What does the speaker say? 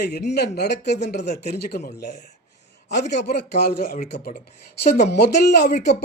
என்ன நடக்குதுன்றதை தெரிஞ்சுக்கணும்ல. அதுக்கப்புறம் கால்கள் அவிழ்க்கப்படும். ஸோ இந்த முதல்ல அவிழ்க்கப்பட்ட